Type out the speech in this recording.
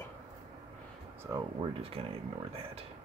So we're just going to ignore that.